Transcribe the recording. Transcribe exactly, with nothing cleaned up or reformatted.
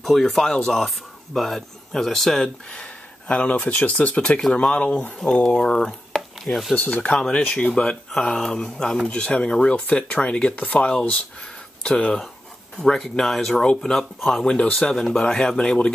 Pull your files off. But as I said, I don't know if it's just this particular model or you know, if this is a common issue, but um, I'm just having a real fit trying to get the files to recognize or open up on Windows seven, but I have been able to